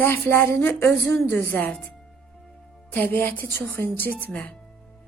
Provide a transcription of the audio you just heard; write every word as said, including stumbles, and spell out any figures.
Səhvlərini özün düzəlt. Təbiəti çox incitmə.